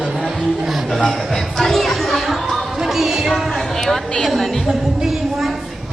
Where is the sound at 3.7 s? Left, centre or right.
Centre.